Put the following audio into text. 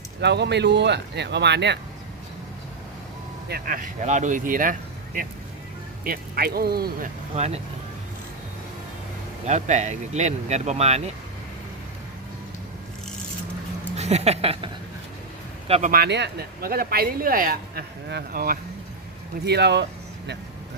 เราก็ไม่รู้อะเนี่ยประมาณเนี้ย เนี่ยอ่ะเดี๋ยวเราดูอีกทีนะเนี่ย เนี่ยไปอุ้งเนี่ยประมาณเนี้ย แล้วแต่เด็กเล่นกันประมาณนี้ ก็ประมาณเนี้ยเนี่ยมันก็จะไปเรื่อยๆอ่ะอ่ะเอามา บางทีเราเนี่ย